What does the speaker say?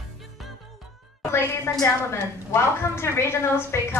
Ladies and gentlemen, welcome to Regional Speaker.